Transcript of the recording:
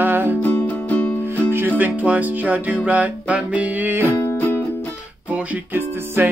She think twice, she'll do right by me. Before she gets the same.